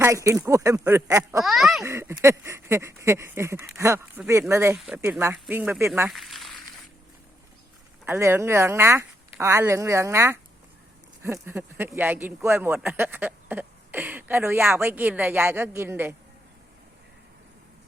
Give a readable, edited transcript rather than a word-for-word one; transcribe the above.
ายกินกล้วยหมดแล้ว ไปปิดมาเลยไปปิดมา วิ่งไปปิดมา อันเหลืองเหลืองๆนะ เอาอันเหลืองเหลืองๆนะ ยายกินกล้วยหมด ก็หนูอยากไปกินแต่ยายก็กินเดย